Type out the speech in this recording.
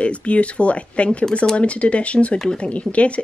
It's beautiful. I think it was a limited edition, so I don't think you can get it